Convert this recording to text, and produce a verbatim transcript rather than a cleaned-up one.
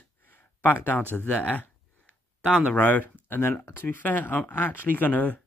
Back down to there, down the road, and then to be fair, I'm actually gonna